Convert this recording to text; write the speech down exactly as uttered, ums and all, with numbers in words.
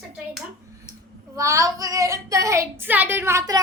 Try చేద్దాం. Wow, ఎంత excited మాత్రం.